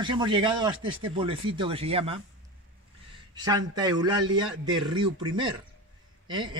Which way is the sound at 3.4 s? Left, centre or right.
Centre.